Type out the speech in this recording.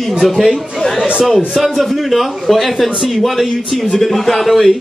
Teams, okay? So, Sons of Luna or FNC, one of you teams are going to be going away.